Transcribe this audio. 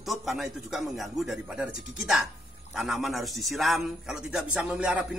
Karena itu juga mengganggu daripada rezeki kita. Tanaman harus disiram. Kalau tidak bisa memelihara.